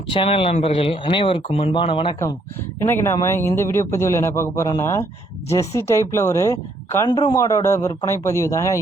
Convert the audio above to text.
Channel நண்பர்கள் அனைவருக்கும் அன்பான வணக்கம். இன்றைக்கி நாம் இந்த வீடியோ பதிவில் என்ன பார்க்க போகிறோன்னா, ஜெர்சி டைப்பில் ஒரு கன்று மாடோட விற்பனை பதிவு தாங்க.